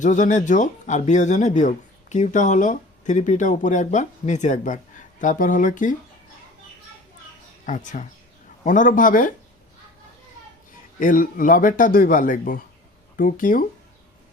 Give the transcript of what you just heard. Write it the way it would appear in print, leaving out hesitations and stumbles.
যোজনে যোগ আর বিয়োজনে বিয়োগ। কিউটা হলো থ্রি পিটা উপরে একবার, নিচে একবার। তারপর হলো কি? আচ্ছা, অনুরূপভাবে এই লবেরটা দুইবার লিখব, টু কিউ।